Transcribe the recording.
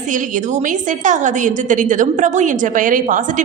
எதுவுமே செட் ஆகாது என்று தெரிந்ததும் பிரபு என்ற பெயரை பாசிட்டிவ்.